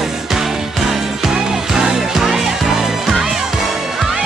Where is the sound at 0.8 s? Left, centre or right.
Centre.